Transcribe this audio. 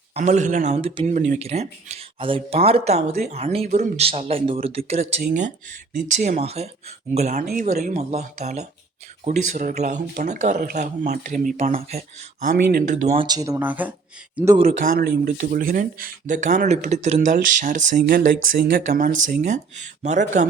அமல்களை நான் வந்து பின் பண்ணி வைக்கிறேன். அதை பார்த்தாவது அனைவரும் இன்ஷா அல்லாஹ் இந்த ஒரு திக்ரை செய்யுங்க. நிச்சயமாக உங்கள் அனைவரையும் அல்லாஹ் தாலா கோடீஸ்வரர்களாகவும் பணக்காரர்களாகவும் மாற்றி அமைப்பானாக. ஆமீன் என்று துஆ செய்தவனாக இந்த ஒரு காணொலியை முடித்துக் கொள்கிறேன். இந்த காணொளி பிடித்திருந்தால் ஷேர் செய்யுங்க, லைக் செய்யுங்க, கமெண்ட் செய்யுங்க. மறக்காம.